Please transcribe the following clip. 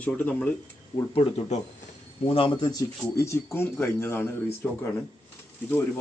Shot നമ്മൾ ഉൾപ്പെടുത്തും കേട്ടോ. മൂന്നാമത്തെ ചിക്കു, ഈ ചിക്കും കഴിഞ്ഞതാണ്, റീസ്റ്റോക്കാണ്. ഇത്.